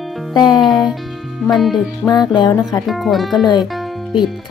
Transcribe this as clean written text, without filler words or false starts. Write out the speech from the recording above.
แต่มันดึกมากแล้วนะคะทุกคนก็เลยปิด